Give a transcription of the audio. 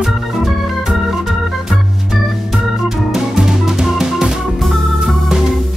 (no speech)